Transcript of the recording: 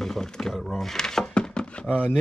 If I got it wrong.